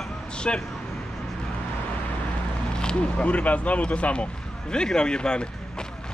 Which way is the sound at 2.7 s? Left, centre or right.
Left.